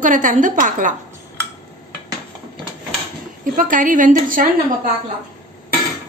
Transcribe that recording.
குக்கரை திறந்து பார்க்கலாம். இப்போ கறி வெந்துடுச்சான்னு நம்ம பார்க்கலாம்.